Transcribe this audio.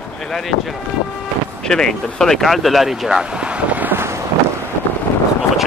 E l'aria è gelata. C'è vento, il sole è caldo e l'aria è gelata. Stiamo facendo